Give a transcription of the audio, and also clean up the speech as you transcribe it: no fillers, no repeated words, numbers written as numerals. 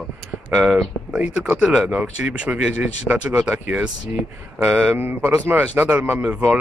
No i tylko tyle. No, chcielibyśmy wiedzieć, dlaczego tak jest i porozmawiać. Nadal mamy wolę.